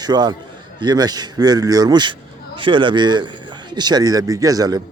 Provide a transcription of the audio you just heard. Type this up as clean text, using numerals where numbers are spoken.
Şu an yemek veriliyormuş. Şöyle bir içeriği de bir gezelim.